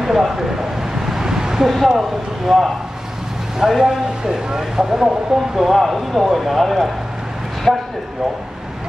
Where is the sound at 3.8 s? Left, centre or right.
Right.